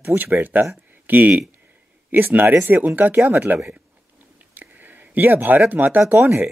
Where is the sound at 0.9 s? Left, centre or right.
Right.